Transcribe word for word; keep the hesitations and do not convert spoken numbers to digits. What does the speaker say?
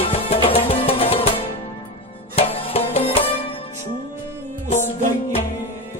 Çus gayı.